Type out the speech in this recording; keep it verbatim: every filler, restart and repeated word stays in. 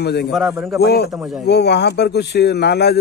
हो जाएगा। बराबर, उनका पानी खत्म हो जाएगा। वो वहाँ पर कुछ नाला।